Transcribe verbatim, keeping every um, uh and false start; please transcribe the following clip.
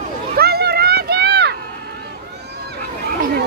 كله راجع.